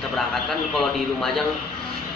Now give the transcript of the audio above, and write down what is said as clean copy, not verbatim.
Kita berangkat kan kalau di Lumajang.